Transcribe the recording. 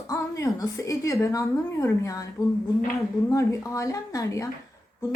Anlıyor, nasıl ediyor ben anlamıyorum yani. Bunlar bir alemler ya.